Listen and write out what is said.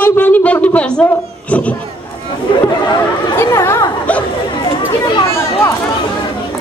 पनि बोक्नुपर्छ। किन?